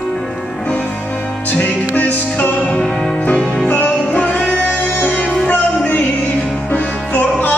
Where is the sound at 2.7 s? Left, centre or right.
Left.